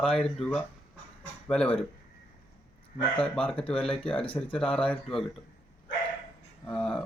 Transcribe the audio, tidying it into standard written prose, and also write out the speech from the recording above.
6000 രൂപ വില വരും. ഇന്നത്തെ മാർക്കറ്റ് വിലയ്ക്ക് അനുസരിച്ച് ഒരു 6000 രൂപ കിട്ടും.